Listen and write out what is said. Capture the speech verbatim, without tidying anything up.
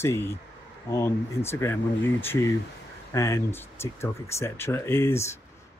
See on Instagram, on YouTube and TikTok, et cetera, is